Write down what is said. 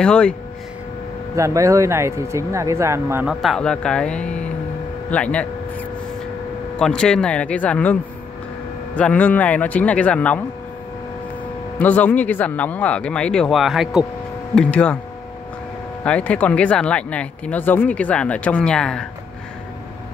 Hơi. Dàn bay hơi này thì chính là cái dàn mà nó tạo ra cái lạnh đấy. Còn trên này là cái dàn ngưng. Dàn ngưng này nó chính là cái dàn nóng. Nó giống như cái dàn nóng ở cái máy điều hòa hai cục bình thường. Đấy, thế còn cái dàn lạnh này thì nó giống như cái dàn ở trong nhà.